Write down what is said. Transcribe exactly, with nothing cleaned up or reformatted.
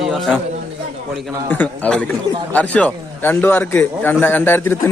ആ. ആ, വിളിക്കണം. ഹർഷോ, രണ്ടു പേർക്ക് രണ്ടായിരത്തി ഇരുപത്തി.